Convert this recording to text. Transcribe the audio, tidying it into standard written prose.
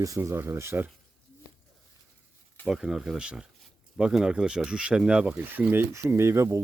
Görüyorsunuz arkadaşlar. Bakın arkadaşlar. Bakın arkadaşlar, şu şenliğe bakın. Şu meyve bol.